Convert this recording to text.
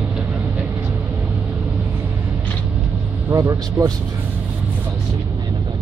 Rather explosive.